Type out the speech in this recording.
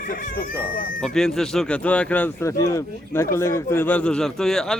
Sztuka. Po 500 sztuka. Tu akurat trafiłem na kolegę, który bardzo żartuje, ale